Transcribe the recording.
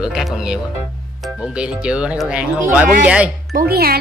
Bữa cát còn nhiều quá. 4 kg thì chưa thấy có gan không? Rồi 4 về. 4 kg 2.